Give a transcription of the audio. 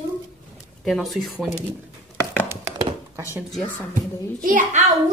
Tem nosso fone ali. Caixinha do dia, essa merda aí, tio.